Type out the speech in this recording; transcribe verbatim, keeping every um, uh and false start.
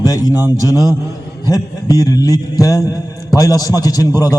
Ve inancını hep birlikte paylaşmak için burada.